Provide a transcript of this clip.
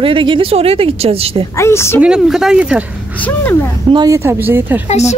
Oraya da gelirse oraya da gideceğiz işte. Ay şimdi Bugüne bu kadar yeter. Şimdi mi? Bunlar yeter bize, yeter. Bunlar.